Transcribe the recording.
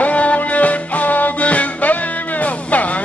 Holding on to this baby of mine.